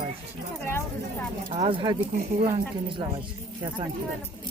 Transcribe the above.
आज हळदी कुंकू अंगठ्यानेच लावायचं, त्याच अंगठीला.